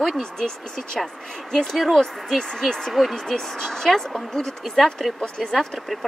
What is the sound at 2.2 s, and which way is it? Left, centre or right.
Speech, centre.